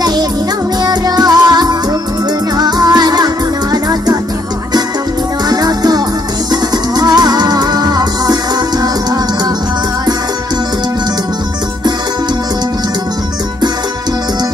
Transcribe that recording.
ใจที่น้องเนี่ยรอทุกคืนนอนน้องนี่นอนนอนก็แต่หมอนน้องนี่นอนนอนก็แต่หมอน